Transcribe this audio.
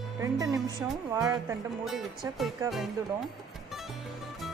2 நிமிஷம் வாழைத்தண்டை மூடி வச்சா குயிக்காக வெந்துடும்.